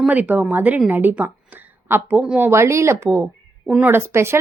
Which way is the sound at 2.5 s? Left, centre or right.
Right.